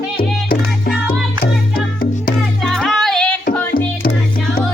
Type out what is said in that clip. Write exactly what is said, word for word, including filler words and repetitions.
না যাও, না যাও, না যাও, এখনে না যাও।